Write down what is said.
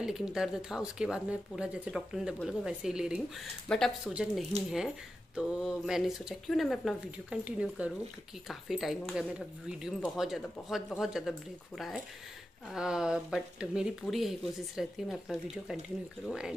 लेकिन दर्द था। उसके बाद मैं पूरा जैसे डॉक्टर ने बोला था वैसे ही ले रही हूँ, बट अब सूजन नहीं है। तो मैंने सोचा क्यों ना मैं अपना वीडियो कंटिन्यू करूँ, क्योंकि काफ़ी टाइम हो गया मेरा वीडियो में बहुत ज़्यादा बहुत बहुत ज़्यादा ब्रेक हो रहा है। बट मेरी पूरी यही कोशिश रहती है मैं अपना वीडियो कंटिन्यू करूँ। एंड।